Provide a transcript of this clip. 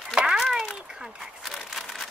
My contact solution.